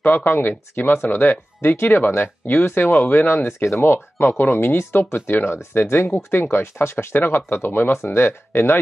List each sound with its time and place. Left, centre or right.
0.0 s speech: left
6.1 s speech: left
6.5 s speech: left